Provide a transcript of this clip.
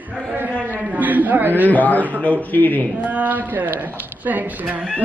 All right. Guys, no cheating. Okay. Thanks, Sharon.